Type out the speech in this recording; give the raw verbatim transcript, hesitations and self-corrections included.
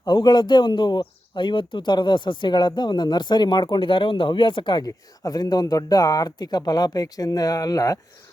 ಅವುಗಳದ್ದೇ ಒಂದು ಐವತ್ತು ಥರದ ಸಸ್ಯಗಳದ್ದು ಒಂದು ನರ್ಸರಿ ಮಾಡ್ಕೊಂಡಿದ್ದಾರೆ ಒಂದು ಹವ್ಯಾಸಕ್ಕಾಗಿ. ಅದರಿಂದ ಒಂದು ದೊಡ್ಡ ಆರ್ಥಿಕ ಫಲಾಪೇಕ್ಷೆಯಿಂದ ಅಲ್ಲ.